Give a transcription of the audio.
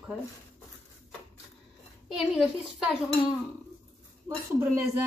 Ok? E, amigas, isso faz uma sobremesa.